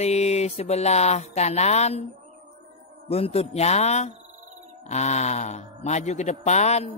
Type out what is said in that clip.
Di sebelah kanan buntutnya, maju ke depan.